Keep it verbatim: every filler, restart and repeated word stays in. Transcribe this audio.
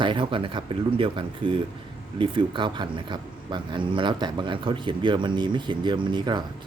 ไซส์เท่ากันนะครับ เป็นรุ่นเดียวกันคือ Refill เก้าพัน นะครับ บางอันมาแล้วแต่บางอันเขาเขียนเยอรมนีไม่เขียนเยอรมนีก็